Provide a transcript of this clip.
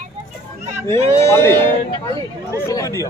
পালি। দিয়ক।